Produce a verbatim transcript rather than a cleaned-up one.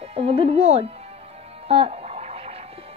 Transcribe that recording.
Of a good one. Uh.